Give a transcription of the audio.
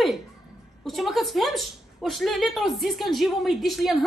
واش ما كتفهمش؟ واش ليترو الزيت كنجيبو ما يديش ليا نهار.